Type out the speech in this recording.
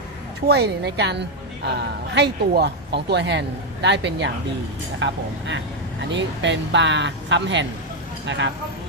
ช่วยในการ ให้ตัวของตัวแฮนด์ได้เป็นอย่างดีนะครับผมอ่ะอันนี้เป็นบาร์ค้ำแฮนด์นะครับ